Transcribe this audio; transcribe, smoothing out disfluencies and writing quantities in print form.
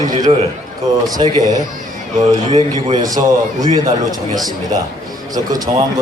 1일을 그 세계 유엔기구에서 우유의 날로 정했습니다. 그래서 그 정한.